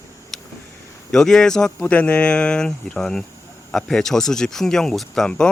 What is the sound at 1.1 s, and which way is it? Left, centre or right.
Speech, centre.